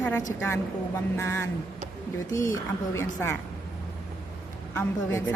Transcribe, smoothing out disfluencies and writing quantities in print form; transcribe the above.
ข้าราชการครูบำนาญอยู่ที่อำเภอเวียงสะ อำเภอเวียงสะ